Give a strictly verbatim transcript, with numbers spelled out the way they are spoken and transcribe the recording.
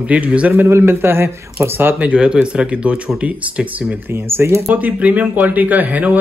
Complete user manual मिलता है और साथ में जो है तो इस तरह की दो छोटी स्टिक्स भी मिलती हैं। सही है, बहुत ही प्रीमियम क्वालिटी का हैनोवर।